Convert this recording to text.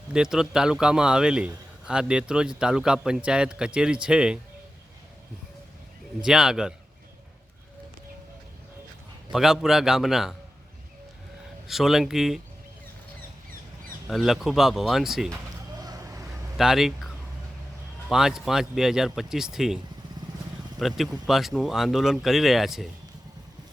દેત્રોજ તાલુકામાં આવેલી આ દેત્રોજ તાલુકા પંચાયત કચેરી છે, જ્યાં આગળ ભગાપુરા ગામના સોલંકી લખુભા ભવાનસિંહ તારીખ 5/5/2025થી પ્રતિક ઉપવાસનું આંદોલન કરી રહ્યા છે.